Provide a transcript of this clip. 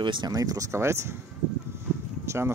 Весняний Трускавець. Звичайно,